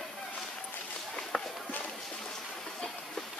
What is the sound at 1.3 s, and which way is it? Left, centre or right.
Walk, centre.